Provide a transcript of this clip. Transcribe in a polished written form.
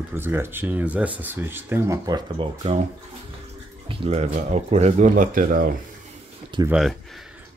Para os gatinhos. Essa suíte tem uma porta-balcão que leva ao corredor lateral que vai.